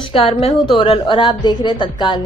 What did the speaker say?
नमस्कार, मैं हूं तोरल और आप देख रहे हैं तत्काल।